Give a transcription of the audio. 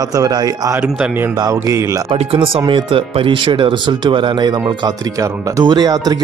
ത്തവരായി ആരും തന്നെ ഉണ്ടാവുകയില്ല. പഠിക്കുന്ന സമയത്ത് പരീക്ഷയുടെ റിസൾട്ട് വരാനായി നമ്മൾ കാത്തിരിക്കാറുണ്ട്. ദൂരയാത്രയ്ക്ക്.